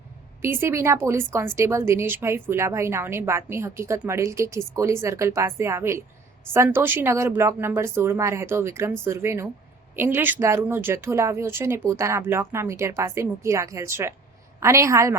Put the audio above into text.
પીસીબીના police constable Dineshbhai Fulabhai નાઓને બાતમી હકીકત મળેલ કે ખિસકોલી સર્કલ પાસે આવેલ સંતોષીનગર બ્લોક નંબર 16માં રહેતો વિક્રમ સુર્વેનો ઇંગ્લિશ દારૂનો જથ્થો લાવ્યો છે અને પોતાના બ્લોકના મીટર પાસે મૂકી રાખેલ છે અને હાલમાં.